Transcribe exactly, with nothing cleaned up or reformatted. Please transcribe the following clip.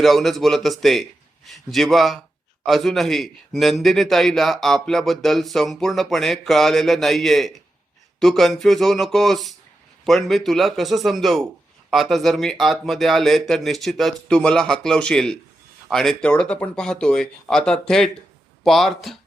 राहूनच बोलत असते. जीवा, अजूनही नंदिनी ताईला आपल्याबद्दल संपूर्णपणे कळालेलं नाहीये. तू कन्फ्यूज होऊ नकोस. पण मी तुला कसं समजवू? आता जर मी आतमध्ये आले तर निश्चितच तू मला हाकलवशील. आणि तेवढ्यात आपण पाहतोय आता थेट पार्थ.